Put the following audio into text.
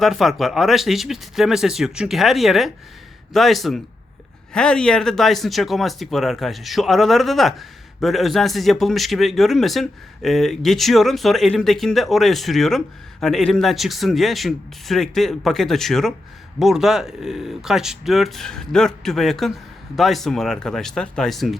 Fark var. Araçta hiçbir titreme sesi yok. Çünkü her yere Dyson, her yerde Dyson Çakomastik var arkadaşlar. Şu aralarda da böyle özensiz yapılmış gibi görünmesin. Geçiyorum, sonra elimdekini de oraya sürüyorum. Hani elimden çıksın diye. Şimdi sürekli paket açıyorum. Burada kaç 4 tüpe yakın Dyson var arkadaşlar. Dyson.